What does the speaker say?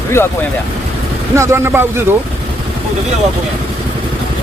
တပည့်တော်ကိုရင်ဗျာ ခုနတော့နှစ်ပါးဦးဇင်းတို့ ဟုတ်တပည့်တော်ကိုရင်။